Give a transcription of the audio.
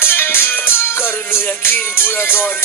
कर लो यकीन पूरा दौर।